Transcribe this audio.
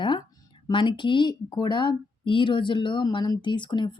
మనకి కూడా ఈ రోజుల్లో మనం తీసుకునే.